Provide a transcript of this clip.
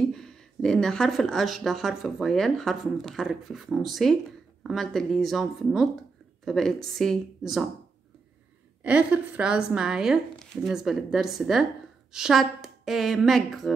لأن حرف ال H ده حرف voyelle، حرف متحرك في الفرنسي، عملت ال liaison في النطق فبقت saison. آخر phrase معايا بالنسبة للدرس ده: chatte est maigre.